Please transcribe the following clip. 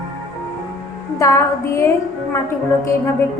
দা দিয়ে মাটিগুলোকে এইভাবে একটু।